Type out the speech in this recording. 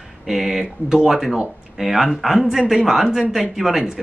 胴当ての、安全帯、今安全帯って言わないんですけど、